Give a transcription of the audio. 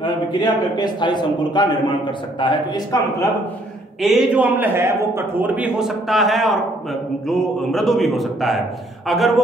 विक्रिया करके स्थायी संकुल का निर्माण कर सकता है। तो इसका मतलब ए जो अम्ल है वो कठोर भी हो सकता है और जो मृदु भी हो सकता है। अगर वो